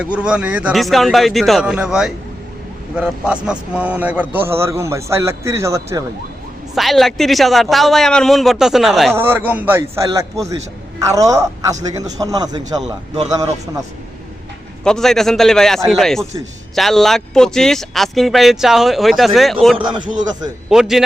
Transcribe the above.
কুরবানি। Discount ভাই দিতে হবে। কারণে ভাই এবার 5 মাস কমাবো না, একবার 10,000 কম ভাই, 4,30,000 টাকা ভাই। 4,30,000, তাও ভাই আমার মন ভরতাছে না ভাই। 5,000 কম ভাই, 4,25,000। আরো আসলে কিন্তু সম্মান আছে ইনশাল্লাহ, দরদামের অপশন আছে। কত চাইতেছেন তাহলে ভাই asking price? 4,25,000। 4,25,000 asking price চা হইতাছে। আসলে কিন্তু দরদামের সুযোগ আছে। অরিজিনাল।